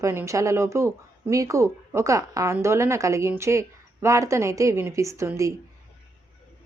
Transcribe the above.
నిమిషాలలోపు మీకు ఒక ఆందోళన కలిగించే వార్తనైతే వినిపిస్తుంది.